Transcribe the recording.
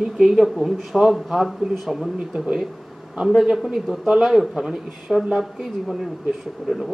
ঠিক এইরকম সব ভাবগুলি সমন্বিত হয়ে আমরা যখনই দোতলায় ওঠা, মানে ঈশ্বর লাভকেই জীবনের উদ্দেশ্য করে নেব।